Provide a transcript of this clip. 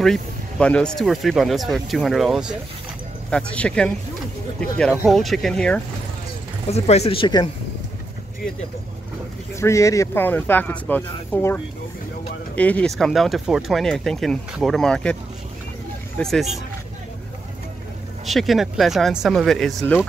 Three bundles, two or three bundles for $200. That's chicken. You can get a whole chicken here. What's the price of the chicken? $3.80 a pound. In fact, it's about $4.80. It's come down to $4.20, I think, in Border Market. This is chicken at Plaisance. Some of it is local.